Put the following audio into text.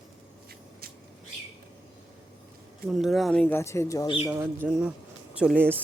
বন্ধুরা, আমি গাছে জল দেওয়ার জন্য চলে এসেছি।